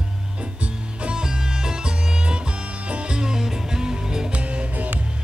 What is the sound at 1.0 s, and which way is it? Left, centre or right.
Music, centre.